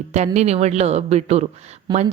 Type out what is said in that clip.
त्यांनी निवडलं बिठूर. म्हणजे.